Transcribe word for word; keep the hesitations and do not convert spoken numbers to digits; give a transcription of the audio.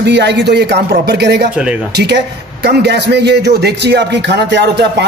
भी आएगी तो ये काम प्रॉपर करेगा, चलेगा। ठीक है। कम गैस में ये जो देगची आपकी खाना तैयार होता है।